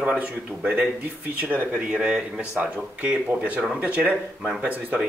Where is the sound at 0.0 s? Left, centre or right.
Centre.